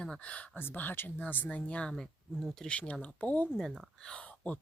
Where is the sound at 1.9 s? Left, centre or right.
Centre.